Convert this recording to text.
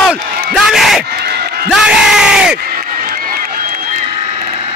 दामी दामी।